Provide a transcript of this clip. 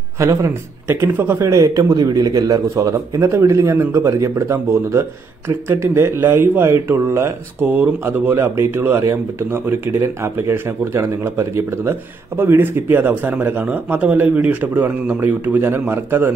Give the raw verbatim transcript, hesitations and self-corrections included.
Hello friends, tech info കഫേയുടെ ഏറ്റവും പുതിയ വീഡിയോയിലേക്ക് എല്ലാവർക്കും സ്വാഗതം. ഇന്നത്തെ വീഡിയോയിൽ ഞാൻ നിങ്ങൾക്ക് പരിചയപ്പെടുത്താൻ പോകുന്നത് ക്രിക്കറ്റിന്റെ ലൈവായിട്ടുള്ള സ്കോറും അതുപോലെ അപ്ഡേറ്റുകളും അറിയാൻ പറ്റുന്ന ഒരു കിടിലൻ ആപ്ലിക്കേഷനെ കുറിച്ചാണ് നിങ്ങളെ പരിചയപ്പെടുത്തുന്നത്. അപ്പോൾ വീഡിയോ സ്കിപ്പ് ചെയ്യാതെ അവസാനം വരെ കാണുക. മാത്രമല്ല, ഈ വീഡിയോ ഇഷ്ടപ്പെടുകയാണെങ്കിൽ നമ്മുടെ യൂട്യൂബ് ചാനൽ മറക്കാതെ തന്നെ.